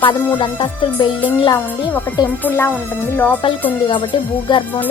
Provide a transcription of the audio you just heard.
13 అంతస్తుల బిల్డింగ్ లా ఉంది. ఒక టెంపుల్ లా ఉంటుంది. లోపలికి ఉంది కాబట్టి భూగర్భంలో.